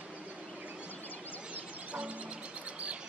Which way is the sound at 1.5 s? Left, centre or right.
Right.